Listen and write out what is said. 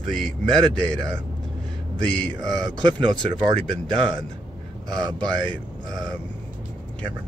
The metadata, the cliff notes that have already been done by, I can't remember.